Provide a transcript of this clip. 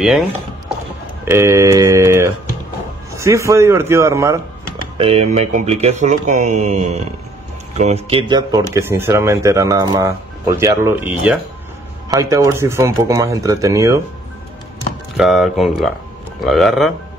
Bien. Sí fue divertido armar. Me compliqué solo con Skipjack porque sinceramente era nada más voltearlo y ya. Hightower sí fue un poco más entretenido. Acá con la garra.